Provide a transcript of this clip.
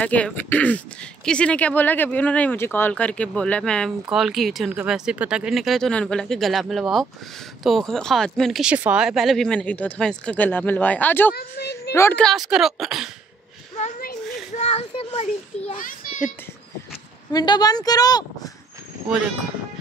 कि किसी ने क्या बोला कि अभी उन्होंने मुझे कॉल करके बोला, मैं कॉल की थी उनको वैसे पता करने के लिए, तो उन्होंने बोला कि गला मिलवाओ, तो हाथ में उनकी शिफा है। पहले भी मैंने एक दो दफ़ा इसका गला मिलवाया। आ जाओ, रोड क्रॉस करो, विंडो बंद करो। वो देखो।